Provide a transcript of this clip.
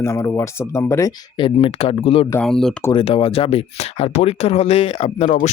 আমার হোয়াটসঅ্যাপ নাম্বারে অ্যাডমিট কার্ডগুলো ডাউনলোড করে দেওয়া যাবে। আর পরীক্ষার হলে আপনারা অবশ্যই।